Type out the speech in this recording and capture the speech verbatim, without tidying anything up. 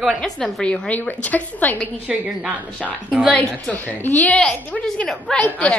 Go and answer them for you. Are you? Jackson's like making sure you're not in the shot. He's like, Oh, yeah, it's okay. Yeah, we're just gonna right there.